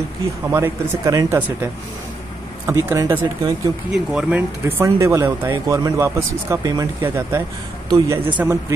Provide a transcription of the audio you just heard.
कि हमारा एक तरह से करंट असेट है। अब ये करंट असेट क्यों है? क्योंकि ये गवर्नमेंट रिफंडेबल होता है, गवर्नमेंट वापस इसका पेमेंट किया जाता है। तो जैसे अपन